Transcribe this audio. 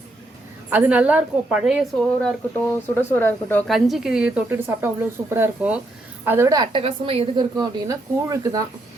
அது நல்லாயிருக்கும். பழைய சோறாக இருக்கட்டும், சுட சோறாக இருக்கட்டும், கஞ்சிக்கு தொட்டுட்டு சாப்பிட்டா அவ்வளோ சூப்பராக இருக்கும். அதை விட அட்டகாசமாக எதுக்கு இருக்கும் அப்படின்னா கூழுக்கு தான்.